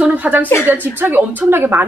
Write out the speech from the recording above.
저는 화장실에 대한 집착이 엄청나게 많은.